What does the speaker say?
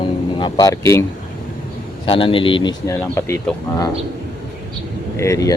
Mga parking. Sana nilinis niya lang pati itong area.